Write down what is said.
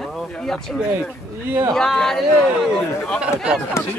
Ja, Kijk, ja. Ja, Hey. Hij past precies.